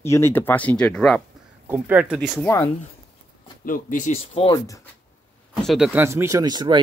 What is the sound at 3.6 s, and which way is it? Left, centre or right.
Speech, left.